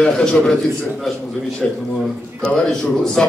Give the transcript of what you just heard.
Я хочу обратиться к нашему замечательному товарищу.